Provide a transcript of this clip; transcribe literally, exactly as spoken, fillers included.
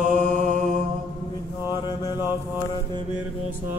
In arem laudare te Virgo.